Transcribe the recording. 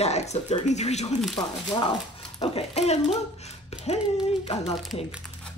Bags of $33.25. Wow. Okay, and look, pink. I love pink.